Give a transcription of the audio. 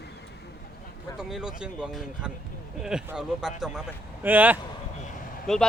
มันต้องมีรถเชียงหลวงหนึ่งคัน ไปเอารถบัสเจ้ามาไป เออ รถบัส